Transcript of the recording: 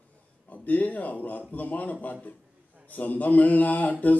அப்படியே ஒரு அற்புதமான பாட்டு. செந்தமிழ்நாட்டு.